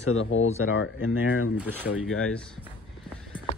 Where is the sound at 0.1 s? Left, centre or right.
Left.